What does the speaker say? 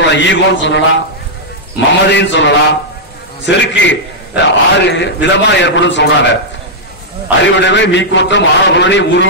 ஈகோன்னு சொல்லலாம், மமதைன்னு சொல்லலாம். செருக்கு 6 விதமா ஏற்படும் சொல்றாங்க. அறிவுடைமை, மீக்கோட்டம், ஆழபுலனி, உரு.